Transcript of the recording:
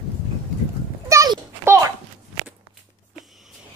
Daddy. Boy.